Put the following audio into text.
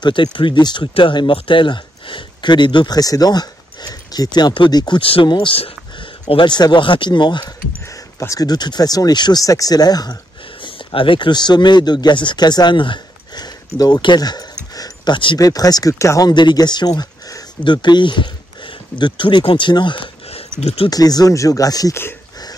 Peut-être plus destructeur et mortel que les deux précédents, qui étaient un peu des coups de semonce. On va le savoir rapidement, parce que de toute façon, les choses s'accélèrent. Avec le sommet de Kazan, auquel participaient presque 40 délégations de pays de tous les continents, de toutes les zones géographiques.